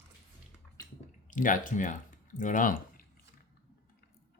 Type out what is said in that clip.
이게 아침이야. 이거랑.